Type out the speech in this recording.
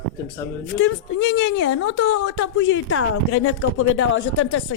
W tym samym dniu? Nie, no to tam później ta Grajnetka opowiadała, że ten też coś.